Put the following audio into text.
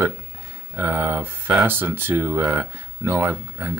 It fastened to, no, I'm